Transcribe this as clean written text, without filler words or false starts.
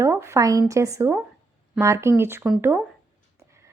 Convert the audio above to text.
5 inches marking ఇచ్చుకుంటూ.